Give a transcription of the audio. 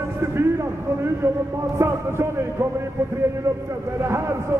64 från Umeå med Mats Andersson i kommer in på tre hjul uppställt. Det är det här som